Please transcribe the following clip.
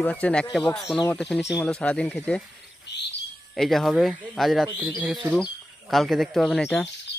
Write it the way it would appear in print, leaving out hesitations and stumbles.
পাচ্ছেন একটা বক্স কোনো মতে ফিনিশিং হলো সারাদিন খেতে। এইটা হবে আজ রাত্রি থেকে শুরু, কালকে দেখতে পাবেন এটা।